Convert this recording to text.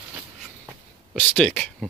A stick.